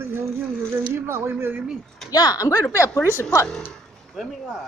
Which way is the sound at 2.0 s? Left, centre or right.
Left.